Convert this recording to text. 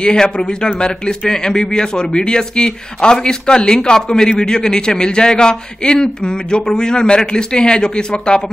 ये है provisional merit list MBBS और बीडीएस की। अब इसका लिंक आपको मेरी वीडियो के नीचे मिल जाएगा। इन जो प्रोविजनल मेरिट लिस्टें हैं जो कि इस वक्त आप।